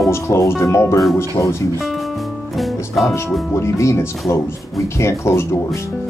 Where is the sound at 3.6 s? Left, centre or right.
Left.